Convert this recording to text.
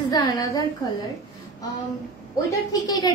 The another color. ওইটার থেকে এটা।